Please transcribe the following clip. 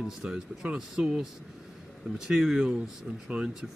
Stoves, but trying to source the materials and trying to